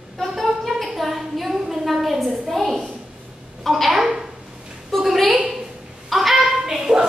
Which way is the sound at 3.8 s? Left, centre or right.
Centre.